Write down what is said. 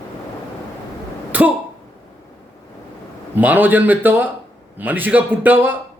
థు, మానవ జన్మ ఎత్తావా? మనిషిగా పుట్టావా?